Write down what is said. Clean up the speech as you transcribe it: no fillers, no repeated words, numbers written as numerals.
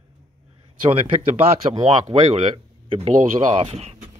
So when they pick the box up and walk away with it, it blows it off.